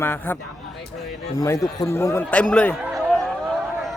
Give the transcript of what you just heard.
มาครับ ทำไมทุกคนมุงกันเต็มเลย